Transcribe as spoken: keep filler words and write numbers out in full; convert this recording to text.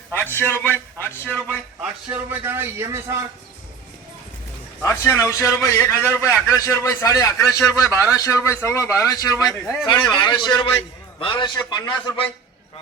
आठशे रुपये, आठशे रुपये, आठशे रुपये करा M S R. आठशे, नऊशे रुपये, एक हजार रुपये, अकराशे रुपये, साडे अकराशे रुपये, बाराशे रुपये, सव्वा बाराशे रुपये, साडे बाराशे रुपये, बाराशे पन्नास रुपये.